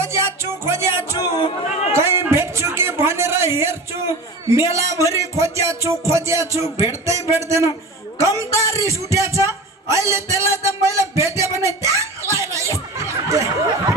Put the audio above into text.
खोज्या छु, खोज्या छु, कहीँ भेट्छु कि भनेर हेर्छु, मेलाभरि खोज्या छु, खोज्या छु, भेट्दै भेट्दैन। कम्ता रिस उठ्या छ। अहिले त्यसलाई त मैले भेटेँ भने।